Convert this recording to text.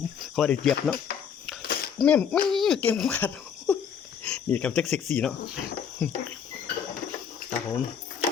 ขอได้เปรียบเนาะ แม่มไม่เกมขาด นี่ครับแจ็คเซ็กซี่เนาะ ครับผม